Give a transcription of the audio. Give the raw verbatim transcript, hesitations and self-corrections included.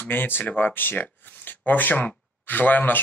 Изменится ли вообще. В общем, желаем нашим